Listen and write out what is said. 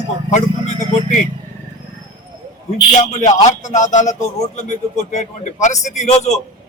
కడుపు మీద కొట్టి దివ్యాంగుల ఆర్తనాదాలతో రోడ్ల మీద కొట్టేటువంటి పరిస్థితి ఈరోజు.